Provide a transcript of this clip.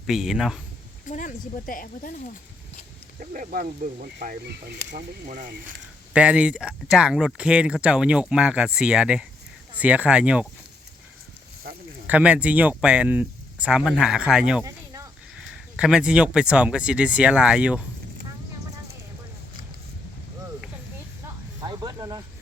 ปีเนาะ หม้อน้ำสิบ่แตกบ่จักนะหัว จักแลบางเบิ่งมันไป มันไป ฟังเบิ่งหม้อน้ำ แต่อันนี้จ้างรถเครนเขาเจ้ามายกมาก็เสียเด้ เสียค่ายก 3,500 คันแม่นสิยกไปอัน 3,500 ค่ายก คันแม่นสิยกไปซ่อมก็สิได้เสียหลายอยู่ ไปเบิดแล้วนะ